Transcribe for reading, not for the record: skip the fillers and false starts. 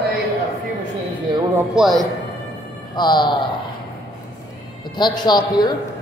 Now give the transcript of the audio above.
A few machines here. We're going to play the Tech Shop here.